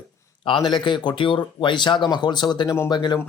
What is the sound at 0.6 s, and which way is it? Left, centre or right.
Speech, left.